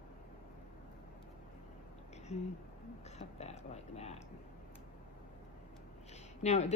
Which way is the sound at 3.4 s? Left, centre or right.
Centre.